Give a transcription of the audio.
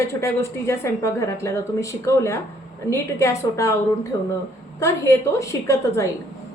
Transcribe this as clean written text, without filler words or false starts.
छोट्या गोष्टी ज्या स्वयंपाकघरातल्या जर तुम्ही शिकवल्या, नीट गॅस ओटा आवरून ठेवणं, तर हे तो शिकत जाईल.